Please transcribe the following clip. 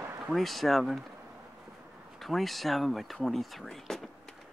27 by 23.